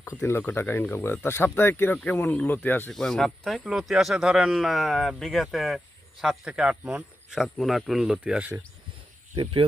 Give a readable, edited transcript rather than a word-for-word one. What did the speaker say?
3 লক্ষ টাকা ইনকাম করে। তা সপ্তাহে কিরকম কেমন লতি আসে, কয় মণ? সাপ্তাহিক লতি আসে ধরেন বিঘাতে 7 থেকে 8 মণ। 7 মণ 8 মণ লতি আসে। তো প্রিয়।